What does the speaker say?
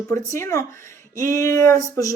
Порційно і споживати.